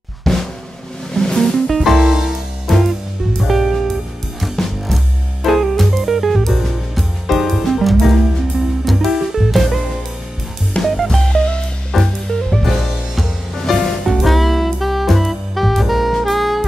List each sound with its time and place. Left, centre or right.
0.3 s drum: centre
1.1 s music: centre
2.0 s music: centre
2.7 s music: centre
10.8 s music: left
11.1 s music: centre
11.3 s music: left
11.9 s music: centre
12.6 s music: centre